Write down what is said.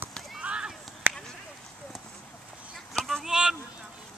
Number 1.